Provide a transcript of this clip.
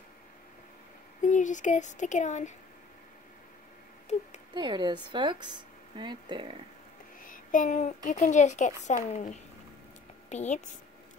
Then you're just gonna stick it on. There it is, folks. Right there. Then you can just get some beads.